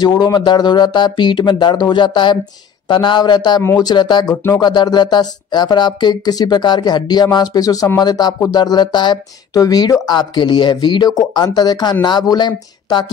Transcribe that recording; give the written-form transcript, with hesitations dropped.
जोड़ों में दर्द हो जाता है, पीठ में दर्द हो जाता है, तनाव रहता है, मोच रहता है, घुटनों का दर्द रहता है, या फिर आपके किसी प्रकार की हड्डियां मांसपेशियों से संबंधित आपको दर्द रहता है, तो वीडियो आपके लिए है। वीडियो को अंत देखना ना भूलें ताकि।